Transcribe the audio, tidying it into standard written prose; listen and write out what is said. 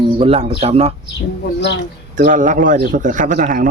บนล่างไปกลับเนาะ เป็นบนล่าง แต่ว่าหลักร้อยเดี๋ยวเพิ่นก็คัดมาต่างหากเนาะ